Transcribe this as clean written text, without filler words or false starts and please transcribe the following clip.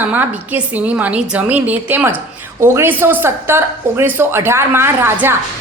બીકે સિનેમાની જમીને તેમજ 1917, 1918માં રાજા.